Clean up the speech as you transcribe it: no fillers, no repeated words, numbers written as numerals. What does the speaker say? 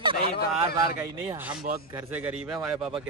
नहीं, बाहर बाहर कहीं नहीं, हम बहुत घर से गरीब हैं, हमारे पापा।